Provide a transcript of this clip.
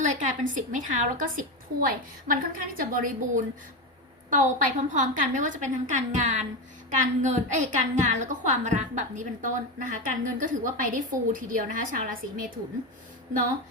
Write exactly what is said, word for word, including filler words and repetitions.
เลยกลายเป็นสิบไม้เท้าแล้วก็สิบถ้วย มันค่อนข้างที่จะบริบูรณ์ โตไปพร้อม ๆ กันไม่ว่าจะเป็นทั้งการงาน การเงิน เอ้ยการงานแล้วก็ความรักแบบนี้เป็นต้นนะคะ การเงินก็ถือว่าไปได้ฟูทีเดียวนะคะ ชาวราศีเมถุน เนาะ